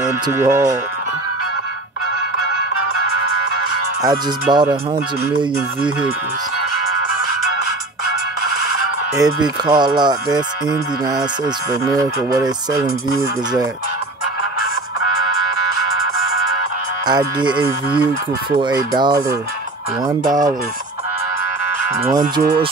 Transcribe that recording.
Too hard. I just bought 100 million vehicles. Every car lot that's in the United States of America where they selling vehicles at. I get a vehicle for $1, $1, one George.